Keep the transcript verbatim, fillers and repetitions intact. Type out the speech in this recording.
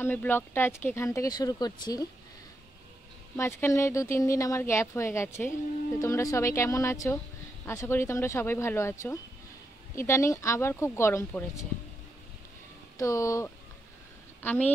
আমি ব্লগটা আজকে এখান থেকে শুরু করছি। মাঝখানে দু তিন দিন আমার গ্যাপ হয়ে গেছে। তো তোমরা সবাই কেমন আছো? আশা করি তোমরা সবাই ভালো আছো। ইদানিং আবার খুব গরম পড়েছে, তো আমি।